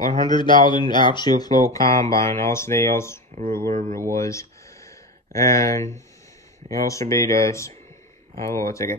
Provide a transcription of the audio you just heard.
100,000 axial flow combine, also they also, or whatever it was. And it also made us, I don't know, it's like a